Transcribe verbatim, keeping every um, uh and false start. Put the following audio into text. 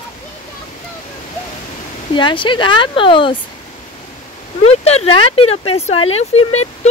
Já chegamos. Muito rápido, pessoal. Eu filmei.